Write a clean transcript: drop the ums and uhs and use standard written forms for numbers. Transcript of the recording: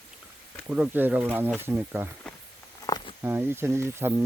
구독자 여러분 안녕하십니까. 2023년.